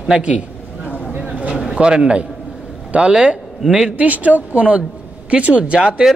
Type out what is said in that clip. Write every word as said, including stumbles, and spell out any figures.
নাকি করেন নাই? তাহলে নির্দিষ্ট কোনো কিছু জাতের।